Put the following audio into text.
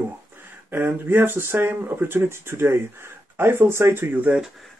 And we have the same opportunity today. I will say to you that.